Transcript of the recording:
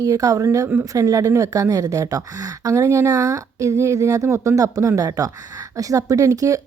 ഈ കവറിന്റെ ഫ്രണ്ടിലായിട്ട് തന്നെ വെക്കാമെന്ന് കരുതി കേട്ടോ. അങ്ങനെ ഞാൻ ഇതിനകത്ത് മൊത്തം തപ്പുന്നുണ്ട് കേട്ടോ. പക്ഷെ തപ്പിയിട്ട് എനിക്ക്.